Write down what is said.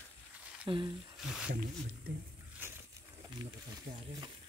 Nagtamo ito. Ano nakapasyaran?